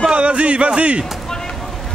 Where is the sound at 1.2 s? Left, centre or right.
Centre.